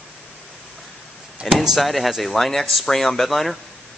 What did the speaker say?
And inside it has a Line-X spray-on bedliner.